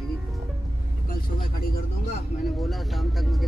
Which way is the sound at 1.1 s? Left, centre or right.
Left.